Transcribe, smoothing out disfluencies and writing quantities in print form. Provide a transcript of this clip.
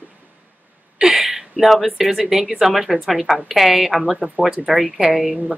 No, but seriously, thank you so much for the 25K. I'm looking forward to 30K. I'm looking